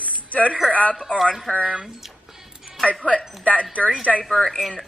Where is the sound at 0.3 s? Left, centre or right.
Left.